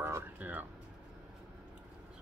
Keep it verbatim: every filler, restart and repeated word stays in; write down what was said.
Yeah.